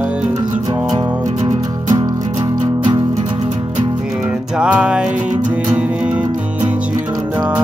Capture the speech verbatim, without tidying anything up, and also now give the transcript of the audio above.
Was wrong, and I didn't need you not.